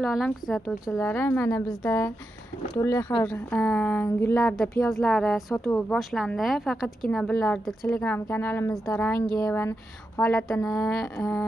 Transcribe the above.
Olam kuzatuvchilari, mana bizda turli xil gullarda piyozlari sotuvi boshlandi. Faqatgina bularni Telegram kanalimizda rangi va holatini.